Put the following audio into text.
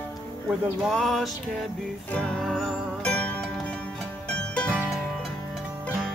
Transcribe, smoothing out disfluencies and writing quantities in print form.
Where the lost can be found.